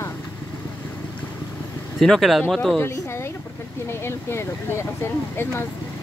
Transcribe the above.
Sino que las motos. Yo le dije a Deiro porque él tiene, o sea, él es más.